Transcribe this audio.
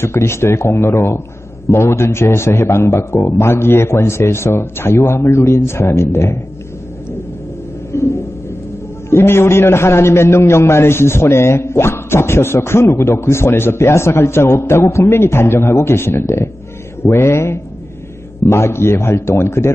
그리스도의 공로로 모든 죄에서 해방받고 마귀의 권세에서 자유함을 누린 사람인데, 이미 우리는 하나님의 능력 많으신 손에 꽉 잡혀서 그 누구도 그 손에서 빼앗아갈 자가 없다고 분명히 단정하고 계시는데 왜 마귀의 활동은 그대로